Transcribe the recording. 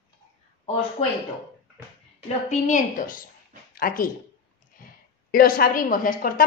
Os cuento. Los pimientos, aquí. Los abrimos, les cortamos.